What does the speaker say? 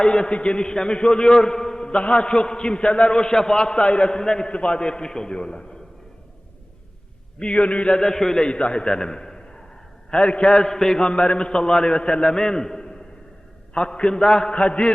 Dairesi genişlemiş oluyor, daha çok kimseler o şefaat dairesinden istifade etmiş oluyorlar. Bir yönüyle de şöyle izah edelim. Herkes Peygamberimiz sallallahu aleyhi ve sellemin hakkında kadir